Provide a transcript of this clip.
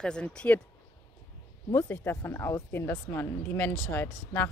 Präsentiert, muss ich davon ausgehen, dass man die Menschheit nach